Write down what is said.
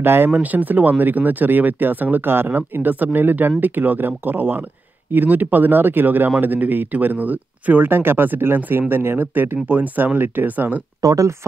ഡയമെൻഷൻസിൽ വന്നിരിക്കുന്ന ചെറിയ വ്യത്യാസങ്ങൾ കാരണം ഇന്റർസെപ്റ്റിൽ 2 കിലോഗ്രാം കുറവാണ്. 216 കിലോഗ്രാമാണ് ഇതിന്റെ വെയിറ്റ് വരുന്നത്. Fuel tank capacity എല്ലാം സെയിം തന്നെയാണ്, 13.7 ലിറ്റേഴ്സ് ആണ്. ടോട്ടൽ.